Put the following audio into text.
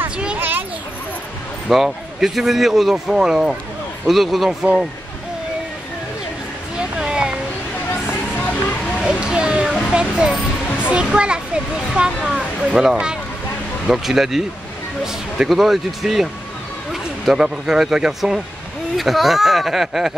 Bon, qu'est-ce que tu veux dire aux enfants alors? Aux autres enfants? Je veux dire que, en fait, c'est quoi la fête des femmes au Voilà. Népal? Donc tu l'as dit? Oui. T'es content d'être une fille? Oui. T'as pas préféré être un garçon? Non.